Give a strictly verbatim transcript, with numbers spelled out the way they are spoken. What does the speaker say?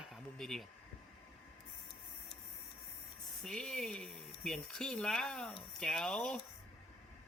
หามุมดีๆก่อน สิ เปลี่ยนคลื่นแล้ว แจ๋ว